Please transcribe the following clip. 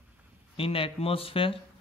In atmosphere.